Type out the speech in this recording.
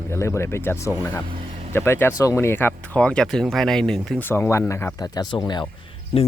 ก็เลยบ่ได้ไปจัดส่งนะครับ จะไปจัดส่งมื้อนี้ครับของจะถึงภายใน 1-2 วันนะครับถ้าจัดส่งแล้ว